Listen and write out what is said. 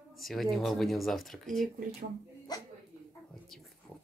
Сегодня мы будем завтракать. И куличом.